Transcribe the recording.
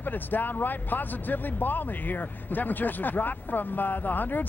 But it's downright positively balmy here. Temperatures have dropped from the hundreds.